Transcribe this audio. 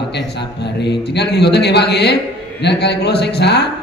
Akeh sabare. Jenengan nggih ngoten nggih, Pak, nggih. Jenengan kali kula sing.